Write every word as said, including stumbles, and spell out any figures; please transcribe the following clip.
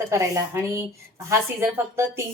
करायला आणि हा सीझन फक्त तीन.